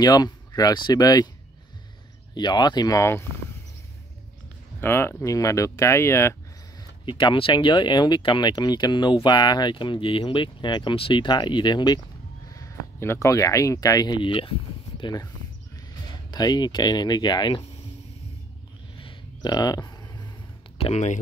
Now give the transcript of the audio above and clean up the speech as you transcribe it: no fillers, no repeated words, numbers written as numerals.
Nhôm RCB, vỏ thì mòn đó, nhưng mà được cái cầm sáng giới, em không biết cầm này cầm gì, cầm Nova hay cầm gì không biết, hay cầm si thái gì thì không biết, thì nó có gãy cây hay gì vậy. Đây nè, thấy cây này nó gãy nè đó, cầm này.